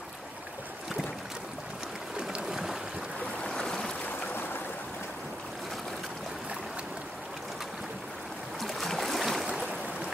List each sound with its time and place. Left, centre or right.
2.2 s boat: centre
3.4 s a sound: centre
8.5 s boat: centre
9.7 s stream: right